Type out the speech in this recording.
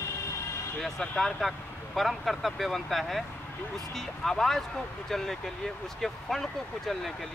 तो यह सरकार का परम कर्तव्य बनता है कि उसकी आवाज़ को कुचलने के लिए, उसके फंड को कुचलने के लिए।